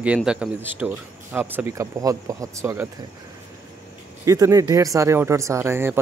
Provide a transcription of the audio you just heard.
गेंदा कमीज स्टोर, आप सभी का बहुत बहुत स्वागत है। इतने ढेर सारे ऑर्डर्स आ रहे हैं।